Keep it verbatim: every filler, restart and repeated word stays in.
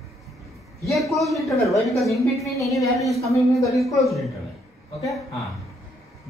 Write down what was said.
Here closed interval. Why? Because in between any value is coming, that is closed interval. Okay. Ah.